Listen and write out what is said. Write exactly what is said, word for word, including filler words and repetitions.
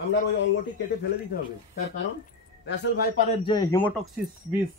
আপনার ওই অঙ্গটি কেটে ফেলে দিতে হবে। তার কারণ রাসেল ভাইপারের যে হিমোটক্সিস বিষ।